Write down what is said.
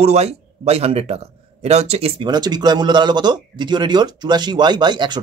4Y by 100 টাকা। এটা হচ্ছে এসপি, মানে হচ্ছে বিক্রয় মূল্য দাঁড়ালো কত দ্বিতীয় রেডিওর? 84Y by 100।